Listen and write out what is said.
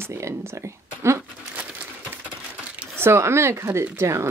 The end, sorry. So I'm going to cut it down.